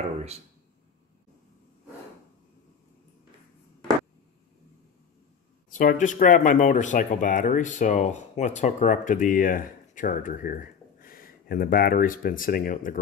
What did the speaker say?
Batteries. So I've just grabbed my motorcycle battery, so let's hook her up to the charger here. And the battery's been sitting out in the